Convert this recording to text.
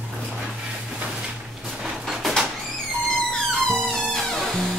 (no speech)